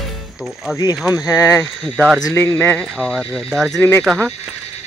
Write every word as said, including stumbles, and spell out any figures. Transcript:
तो अभी हम हैं दार्जिलिंग में, और दार्जिलिंग में कहाँ?